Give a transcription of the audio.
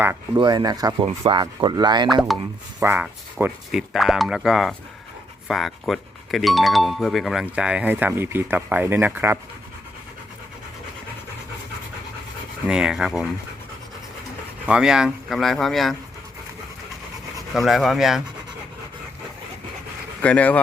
ากด้วยนะครับผมฝากกดไลค์นะครับผมฝากกดติดตามแล้วก็ ฝากกดกระดิ่งนะครับผมเพื่อเป็นกำลังใจให้ทำ EP ต่อไปด้วยนะครับ เนี่ยครับผม พร้อมยังกำไรพร้อมยัง กำไรพร้อมยัง เกินเนอร์พร้อม